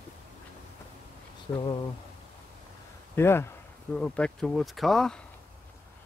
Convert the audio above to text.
So yeah, go back towards car.